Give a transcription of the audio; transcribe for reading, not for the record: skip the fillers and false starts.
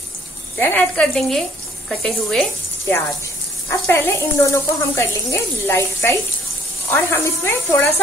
Then add कर देंगे कटे हुए प्याज। अब पहले इन दोनों को हम कर लेंगे लाइट फ्राई और हम इसमें थोड़ा सा